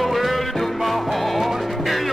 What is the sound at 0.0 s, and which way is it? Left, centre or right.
Music, centre.